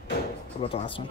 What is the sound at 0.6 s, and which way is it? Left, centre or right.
Speech, centre.